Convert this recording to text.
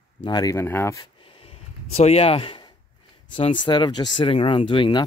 Not even half. So yeah, so instead of just sitting around doing nothing,